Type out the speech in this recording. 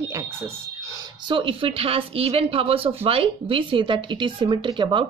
Axis. So if it has even powers of y, we say that it is symmetric about